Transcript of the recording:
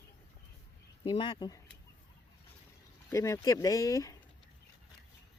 มีมาก ยายแมวเก็บได้